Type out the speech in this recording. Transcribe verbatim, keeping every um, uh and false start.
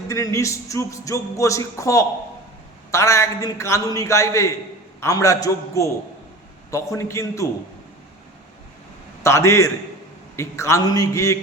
দিনে নিশ্চুপ যোগ্য শিক্ষক, তারা একদিন কাঁদুনি গাইবে, আমরা যোগ্য। তখন কিন্তু তাদের এই কাঁদুনি গেয়ে।